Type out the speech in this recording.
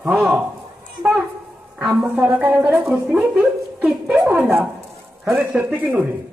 ହଁ। ବାଃ, ଆମ ସରକାରଙ୍କର କୃଷି ନୀତି କେତେ ଭଲ। ଖାଲି ସେତିକି ନୁହେଁ।